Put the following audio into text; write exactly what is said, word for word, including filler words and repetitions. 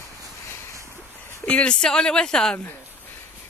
Are you gonna sit on it with him?